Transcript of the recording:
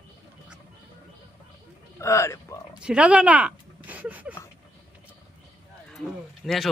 আরে বাবা, ছেড়া যায় না। নিয়ে আসো।